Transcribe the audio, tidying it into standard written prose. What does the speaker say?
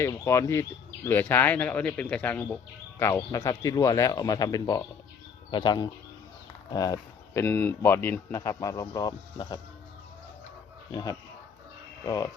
อุปกรณ์ที่เหลือใช้นะครับอันนี้เป็นกระชังบกเก่านะครับ ที่รั่วแล้วเอามาทำเป็นบ่อ กระชัง เป็นบ่อดินนะครับ มาล้อมๆนะครับ นี่ครับ ก็